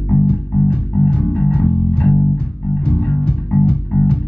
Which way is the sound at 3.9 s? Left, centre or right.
Centre.